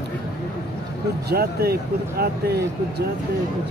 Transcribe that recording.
कुछ जाते कुछ आते, कुछ जाते कुछ।